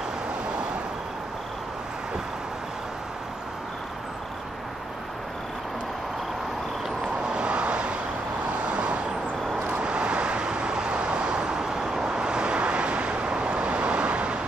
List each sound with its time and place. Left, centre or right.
7.2 s vehicle: right